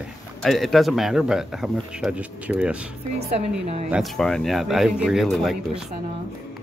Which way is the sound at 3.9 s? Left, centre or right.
Centre.